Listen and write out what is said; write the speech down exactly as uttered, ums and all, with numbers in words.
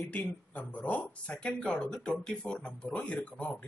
Eighteen நம்பரும் second card வந்து twenty four நம்பரும் இருக்கணும் அப்படின்னு.